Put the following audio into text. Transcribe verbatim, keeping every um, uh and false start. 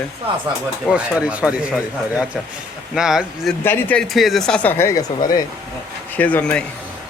ও sorry sorry sorry sorry, আচ্ছা না, দাড়ি টাড়ি থুয়ে যে চাচা হয়ে গেছে বারে, সেজন্যই।